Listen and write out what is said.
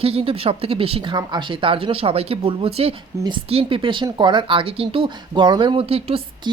কিন্তু সবথেকে বেশি ঘাম আসে। তার জন্য সবাইকে বলবো যে স্কিন প্রিপারেশন করার আগে কিন্তু গরমের মধ্যে একটু স্কিন।